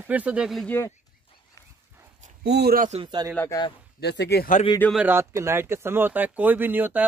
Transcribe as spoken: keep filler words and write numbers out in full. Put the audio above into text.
फिर से देख लीजिए, पूरा सुनसान इलाका है। जैसे कि हर वीडियो में रात के नाइट के समय होता है, कोई भी नहीं होता है।